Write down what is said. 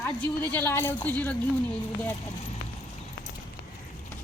आजी उद्याच्याला आल्यावर तुझी रग घेऊन येईल उद्या आता.